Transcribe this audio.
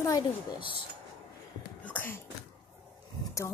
I do this? Okay. Don't.